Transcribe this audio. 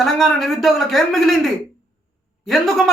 తెలంగాణ నిరుద్యోగులకు ఏం మిగిలింది? ఎందుకు?